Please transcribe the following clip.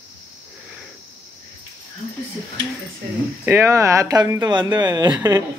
ए अँ, हात थाप्ने त भन्दै भएन।